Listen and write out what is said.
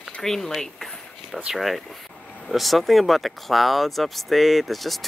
Green Lake. That's right. There's something about the clouds upstate that's just